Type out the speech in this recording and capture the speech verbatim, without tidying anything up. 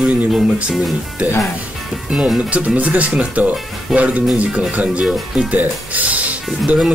ぶりにウォーメックス見に行って、はい。もうちょっと難しくなったワールドミュージックの感じを見て、どれも。